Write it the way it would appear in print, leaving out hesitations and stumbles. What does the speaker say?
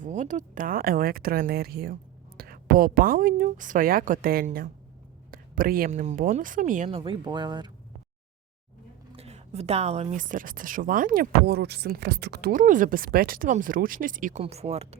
Воду та електроенергію. По опаленню своя котельня. Приємним бонусом є новий бойлер. Вдале місце розташування поруч з інфраструктурою забезпечить вам зручність і комфорт.